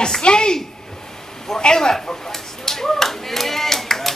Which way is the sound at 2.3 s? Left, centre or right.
Centre.